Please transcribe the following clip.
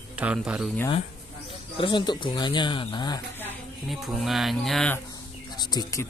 Daun barunya. Terus untuk bunganya, nah ini bunganya sedikit.